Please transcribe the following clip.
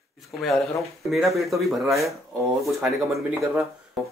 इसको मैं यहाँ रख रहा हूँ। मेरा पेट तो अभी भर रहा है और कुछ खाने का मन भी नहीं कर रहा।